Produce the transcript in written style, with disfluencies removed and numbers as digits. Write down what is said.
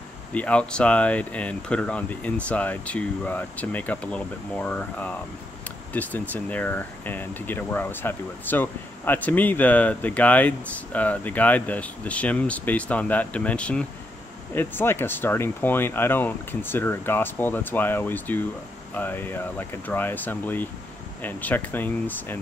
the outside and put it on the inside to make up a little bit more distance in there and to get it where I was happy with. So to me, the shims based on that dimension, it's like a starting point. I don't consider it gospel. That's why I always do a dry assembly and check things. And